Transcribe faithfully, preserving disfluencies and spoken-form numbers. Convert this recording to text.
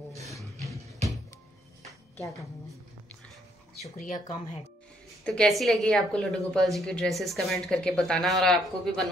क्या कहूँ मैं, शुक्रिया कम है। तो कैसी लगी आपको लड्डू गोपाल जी की ड्रेसेस, कमेंट करके बताना, और आपको भी बनवा।